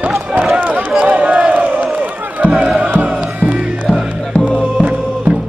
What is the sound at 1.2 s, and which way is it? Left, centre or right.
Crowd, right.